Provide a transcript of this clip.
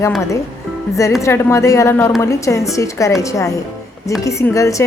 यामध्ये जरी थ्रेडमध्ये याला normally chain stitch करायची आहे, जे की सिंगल चेन.